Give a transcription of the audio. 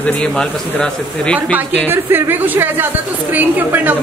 जरिए माल पसंद करा सकते हैं। रेट और बाकी अगर फिर भी कुछ रह जाता है तो स्क्रीन के ऊपर नंबर।